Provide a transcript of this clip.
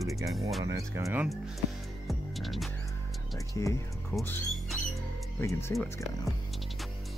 Bit going, what on earth's going on? And back here, of course, we can see what's going on.